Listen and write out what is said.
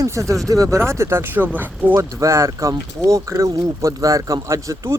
Завжди вибирати так, щоб по дверкам, по крилу, по дверкам, адже тут.